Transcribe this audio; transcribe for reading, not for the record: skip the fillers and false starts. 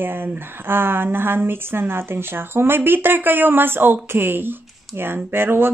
Yan. Na-hand mix na natin siya. Kung may beater kayo, mas okay. Yan. Pero wag